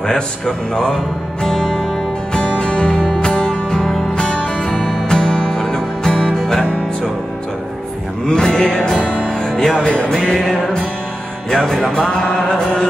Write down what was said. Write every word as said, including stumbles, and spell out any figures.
Vasker den op. Så er det nu. en, to, tre, fire. Mere. Jeg vil have mere. Jeg vil have meget.